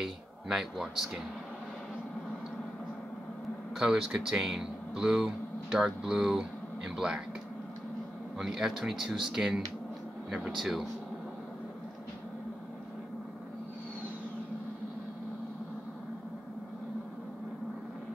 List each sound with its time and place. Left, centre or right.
0.0 s speech: centre
3.7 s speech: centre
8.4 s speech: centre